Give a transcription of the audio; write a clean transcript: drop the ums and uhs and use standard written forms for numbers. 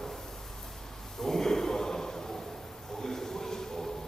너무 열받아가지고 거기에서 소리 질렀거든요.